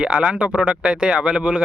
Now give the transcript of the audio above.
అలాంటి ప్రోడక్ట్ అయితే అవైలబుల్గా.